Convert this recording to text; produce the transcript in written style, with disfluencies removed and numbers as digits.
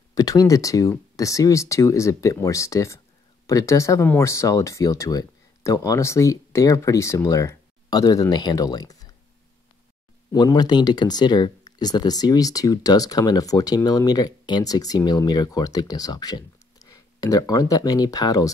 Between the two, the Series 2 is a bit more stiff, but it does have a more solid feel to it, though honestly, they are pretty similar, other than the handle length. One more thing to consider is that the Series 2 does come in a 14mm and 16mm core thickness option, and there aren't that many paddles.